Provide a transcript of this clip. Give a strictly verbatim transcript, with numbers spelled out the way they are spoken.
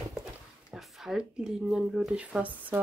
ja, Faltlinien, würde ich fast sagen.